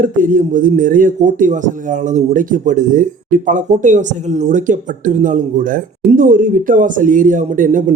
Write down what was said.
எரியும் போது நிறைய கோட்டை வாசல்களானது உடைக்கப்படுது. இப்படி பல கோட்டை வாசல்கள் உடைக்கப்பட்டிருந்தாலும் கூட இந்த ஒரு விட்டவாசல் ஏரியாவை மட்டும் என்ன